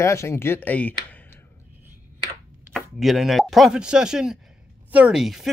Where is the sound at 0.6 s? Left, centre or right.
Left.